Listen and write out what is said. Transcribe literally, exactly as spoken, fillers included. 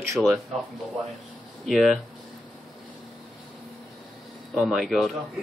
Literally. Nothing but bunnies. Yeah. Oh my god.